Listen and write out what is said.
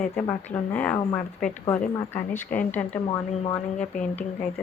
అయితే బట్టలు ఉన్నాయి, అవి మడత పెట్టుకోవాలి. మా కనిష్క ఏంటంటే మార్నింగ్ మార్నింగే పెయింటింగ్ అయితే.